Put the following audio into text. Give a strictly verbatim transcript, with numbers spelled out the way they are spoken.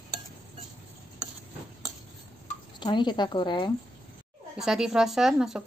Setelah ini kita goreng. Bisa di frozen, masuk.